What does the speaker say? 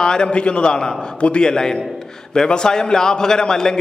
ആരംഭിക്കുന്നതാണ് പുതിയ ലൈൻ. വ്യവസായം ലാഭകരമല്ലെങ്കിൽ.